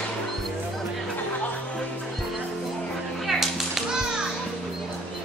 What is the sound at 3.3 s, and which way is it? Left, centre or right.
Children playing, centre.